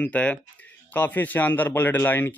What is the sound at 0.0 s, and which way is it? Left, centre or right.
Speech, centre.